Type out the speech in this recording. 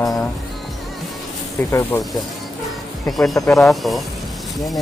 Checkerboard siya. 50 peraso. Yan.